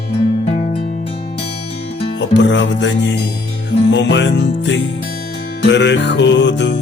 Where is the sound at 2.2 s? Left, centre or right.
Left.